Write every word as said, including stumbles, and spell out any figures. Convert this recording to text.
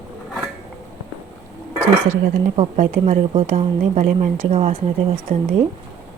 చూసారు కదండి, పప్పు అయితే మరిగిపోతూ ఉంది. భలే మంచిగా వాసన అయితే వస్తుంది.